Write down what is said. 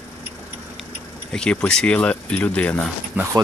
Який посіяла людина.